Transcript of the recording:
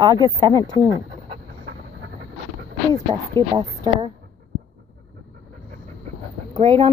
August 17th. Please rescue Buster. Great on.